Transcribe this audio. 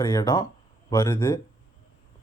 இடம் வருது.